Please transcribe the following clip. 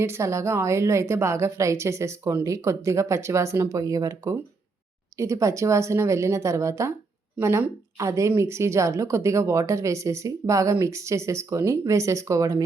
Minutes అలాగా ఆయిల్లో అయితే బాగా ఫ్రై చేసేసుకోండి, కొద్దిగా పచ్చివాసన పోయే వరకు. ఇది పచ్చివాసన వెళ్ళిన తర్వాత మనం అదే మిక్సీ జార్లో కొద్దిగా వాటర్ వేసేసి బాగా మిక్స్ చేసేసుకొని వేసేసుకోవడమే.